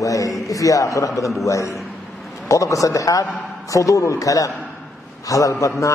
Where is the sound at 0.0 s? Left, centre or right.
Left.